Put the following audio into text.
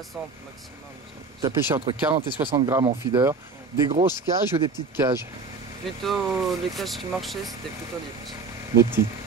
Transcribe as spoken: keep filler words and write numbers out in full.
soixante maximum. Tu as pêché entre quarante et soixante grammes en feeder. Des grosses cages ou des petites cages? Plutôt les cages qui marchaient, c'était plutôt les petites. Les petites.